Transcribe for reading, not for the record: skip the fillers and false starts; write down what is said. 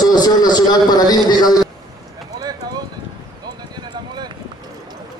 Asociación Nacional Paralímpica. ¿Me molesta dónde? ¿Dónde tienes la molestia?